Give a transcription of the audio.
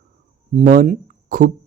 मन खूप.